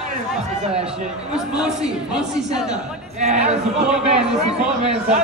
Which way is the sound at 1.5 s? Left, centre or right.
Centre.